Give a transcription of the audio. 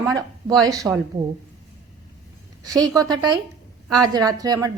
আমার বয়স অল্প। সেই কথাটাই আজ রাত্রে আমার।